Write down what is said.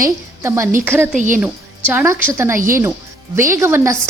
ತಮ್ಮ ನಿಖರತೆ ಏನು, ಚಾಣಾಕ್ಷತನ ಏನು, ವೇಗವನ್ನ.